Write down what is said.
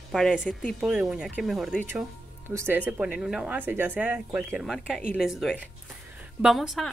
Para ese tipo de uña que, mejor dicho, ustedes se ponen una base, ya sea de cualquier marca, y les duele. Vamos a